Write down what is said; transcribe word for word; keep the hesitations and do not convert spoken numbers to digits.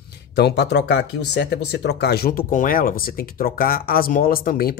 Então, para trocar aqui, o certo é você trocar junto com ela, você tem que trocar as molas também.